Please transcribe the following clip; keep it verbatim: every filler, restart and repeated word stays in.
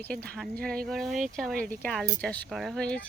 এদিকে ধান ঝাড়াই করা হয়েছে, আবার এদিকে আলু চাষ করা হয়েছে।